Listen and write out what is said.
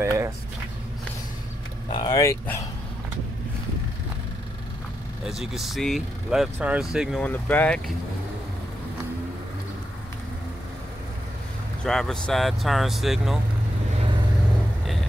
Fast. All right. As you can see, left turn signal in the back. Driver's side turn signal. Yeah,